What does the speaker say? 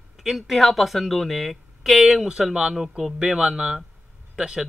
इंतहा पसंदों ने कई मुसलमानों को बेमाना तशद्दुद।